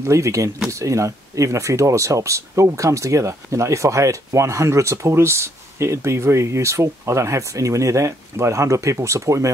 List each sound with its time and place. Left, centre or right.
0.0 s speech: right